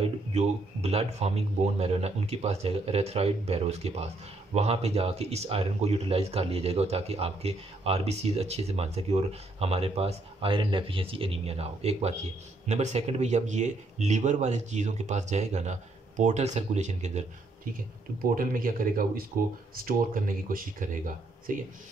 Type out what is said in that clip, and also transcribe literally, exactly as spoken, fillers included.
जो blood forming bone marrow ना उनके पास जाएगा, एरेथ्रॉइड बैरोज के पास, वहाँ पे जाके इस आयरन को यूटिलाइज़ कर लिया जाएगा ताकि आपके आरबीसीज अच्छे से बन सके और हमारे पास iron deficiency anaemia ना हो। एक बात ये। नंबर सेकंड पे जब ये लीवर वाले चीज़ों के पास जाएगा ना पोर्टल सर्कुलेशन के अंदर, ठीक है, तो पोर्टल में क्या करेगा, वो इसको स्टोर करने की कोशिश करेगा, सही है।